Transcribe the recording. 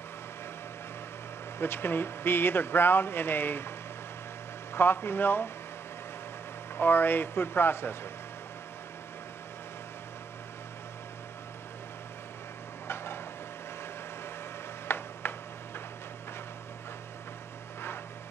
which can be either ground in a coffee mill or a food processor.